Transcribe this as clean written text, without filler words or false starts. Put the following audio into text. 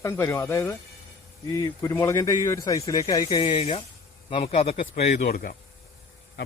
പരുവം, അതായത് ഈ കുരുമുളകിന്റെ ഈ ഒരു സൈസിലേക്ക് ആയി കഴിഞ്ഞ് കഴിഞ്ഞാൽ നമുക്ക് അതൊക്കെ സ്പ്രേ ചെയ്ത് കൊടുക്കാം.